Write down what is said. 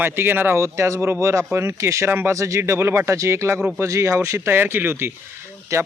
माहिती घेणार आहोत. त्याचबरोबर आपण केशर आंबाचं जी डबल बाटाची 1 लाख रुपये जी ह्यावर्षी तयार केली होती त्या.